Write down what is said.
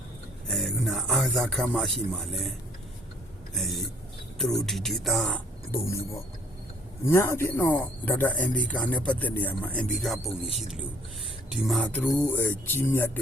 ခုနအားကစားခန်းမရှိမှလဲသူတို့ဒီဒေတာပုံတွေပေါ့။အများအပြားတော့ဒေါက်တာအမ်ဘေကာနဲ့ပတ်သက်နေရမှာအမ်ဘေကာပုံတွေရှိတယ်လို့ဒီမှာသူတို့ကြီးမြတ်တဲ့။